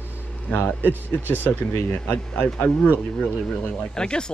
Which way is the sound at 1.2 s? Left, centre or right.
Left.